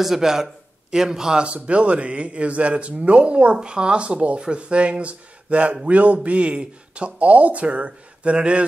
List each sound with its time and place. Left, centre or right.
0.0 s a man's voice: centre
1.4 s speech: right